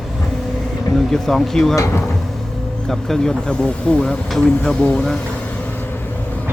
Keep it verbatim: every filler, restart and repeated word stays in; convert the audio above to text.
หนึ่งจุดสอง คิวครับ กับเครื่องยนต์เทอร์โบคู่นะครับ twin turbo นะ